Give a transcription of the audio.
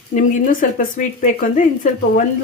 ನಿಮ್ಗೆ ಇನ್ನೂ ಸ್ವಲ್ಪ ಸ್ವೀಟ್ ಬೇಕು ಅಂದರೆ ಇನ್ನು ಸ್ವಲ್ಪ ಒಂದು.